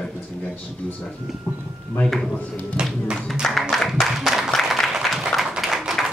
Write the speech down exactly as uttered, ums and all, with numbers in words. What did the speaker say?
Tinggai Shibusa. Michael.